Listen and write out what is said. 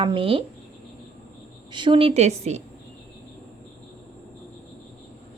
আমি শুনিতেছি।